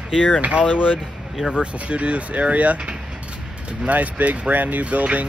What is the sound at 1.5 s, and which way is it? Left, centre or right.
Speech, right.